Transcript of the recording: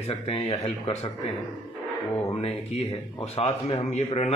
सकते हैं या हेल्प कर सकते हैं, वो हमने की है। और साथ में हम ये प्रेरणा।